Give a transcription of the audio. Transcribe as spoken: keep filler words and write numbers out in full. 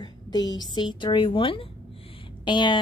The C three one. And